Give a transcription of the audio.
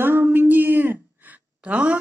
Мне.